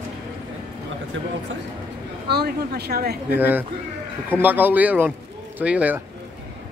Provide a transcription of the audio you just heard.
I can see what outside. Oh, we're going for a shower. Yeah. We'll come back out later on. See you later.